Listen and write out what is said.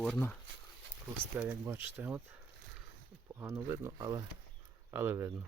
Чорна росте, як бачите, от. Погано видно, але видно.